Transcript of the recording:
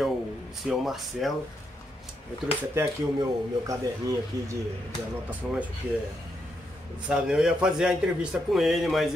O senhor Marcelo. Eu trouxe até aqui o meu caderninho aqui de anotações, porque, sabe, eu ia fazer a entrevista com ele, mas